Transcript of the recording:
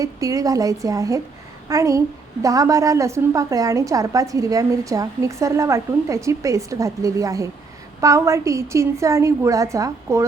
तीळ घालायचे आहेत आणि 10-12 लसूण पाकळ्या आणि 4-5 हिरव्या मिरच्या मिक्सरला वाटून त्याची पेस्ट घातलेली आहे. पाववाटी चिंच आणि गुळाचा कोळ.